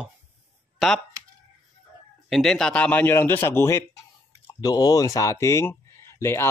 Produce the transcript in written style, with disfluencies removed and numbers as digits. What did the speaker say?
Tap. And then tatama nyo lang doon sa guhit. Doon sa ating layout.